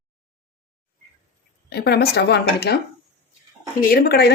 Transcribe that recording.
இப்போ நம்ம stove on பண்ணிக்கலாம். நீங்கள் இரும்பு கடாய்.